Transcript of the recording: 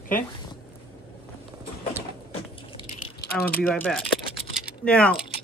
Okay. I'm gonna be right back. Now,